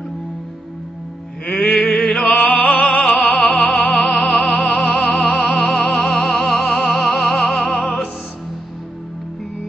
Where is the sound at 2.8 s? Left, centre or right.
Centre.